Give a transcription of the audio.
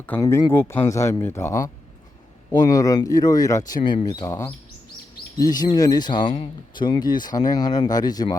강민구 판사입니다. 오늘은 일요일 아침입니다. 20년 이상 정기 산행하는 날이지만.